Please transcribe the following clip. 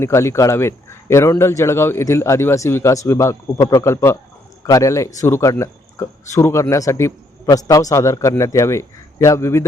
निकाली काढावेत. एरंडोल जळगाव येथील आदिवासी विकास विभाग उपप्रकल्प कार्यालय सुरू करण्यासाठी प्रस्ताव सादर करण्यात यावे. या विविध.